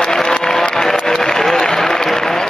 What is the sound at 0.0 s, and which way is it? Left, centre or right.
Applause, centre.